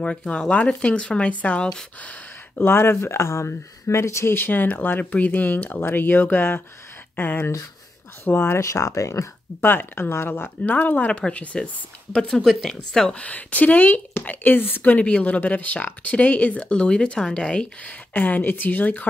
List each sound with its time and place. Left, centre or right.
0.0 s speech: left
2.0 s a sound: left
2.6 s speech: left
4.3 s speech: left
8.5 s speech: left
9.6 s speech: left
11.1 s speech: left; by 13.1 s centre
13.1 s speech: left
14.9 s speech: left
17.8 s speech: left